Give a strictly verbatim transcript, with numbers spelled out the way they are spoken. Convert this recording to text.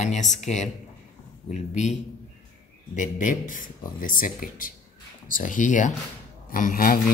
Vernier scale will be the depth of the socket. So here I'm having.